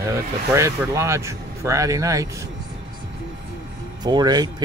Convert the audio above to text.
It's the Bradford Lodge Friday nights, 4 to 8